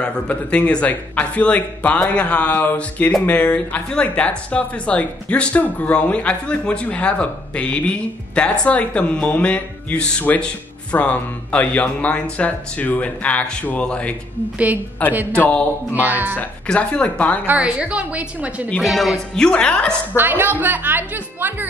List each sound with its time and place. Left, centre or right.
0.0 s speech: centre
15.9 s a woman's voice: right
16.3 s speech: centre
17.6 s a woman's voice: centre
18.8 s speech: centre
20.2 s a woman's voice: right